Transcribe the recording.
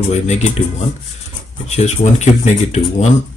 By negative 1, which is 1 cube negative 1.